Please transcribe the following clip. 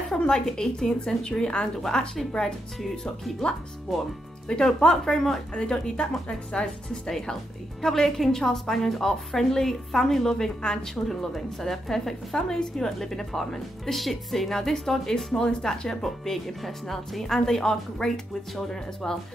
From like the 18th century and were actually bred to sort of keep laps warm. They don't bark very much and they don't need that much exercise to stay healthy. Cavalier King Charles Spaniels are friendly, family loving and children loving, so they're perfect for families who live in apartments. The Shih Tzu. Now this dog is small in stature but big in personality, and they are great with children as well.